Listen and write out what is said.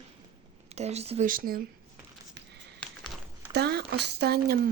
Теж з вишнею. Та остання.